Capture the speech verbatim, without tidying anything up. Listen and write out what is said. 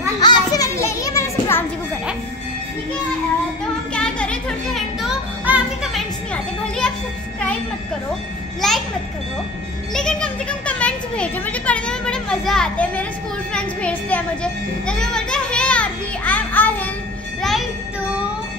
आपसे मैंने ले लिया, मैंने सिर्फ राम जी को करा है, ठीक है। तो हम क्या करें, थोड़े से हिंट दो। और आपके कमेंट्स नहीं आते, भले आप सब्सक्राइब मत करो, लाइक मत करो, लेकिन कम से कम कमेंट्स भेजो। मुझे पढ़ने में बड़े मज़े आते हैं। मेरे स्कूल फ्रेंड्स भेजते हैं मुझे, जैसे वो बोलते हैं हे Aarvi, I am Aahil, right. तो।